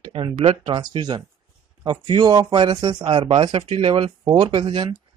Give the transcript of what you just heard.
and blood transfusion. A few of viruses are biosafety level 4 pathogen.